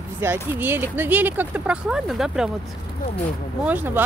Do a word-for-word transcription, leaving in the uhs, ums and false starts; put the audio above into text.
Взять. И велик. Но велик как-то прохладно, да, прям вот. Да, можно. Можно.